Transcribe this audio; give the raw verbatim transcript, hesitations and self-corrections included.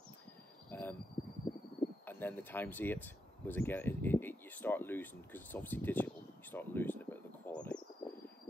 Um, and then the times eight was again, it, it, it, you start losing, because it's obviously digital, you start losing a bit of the quality.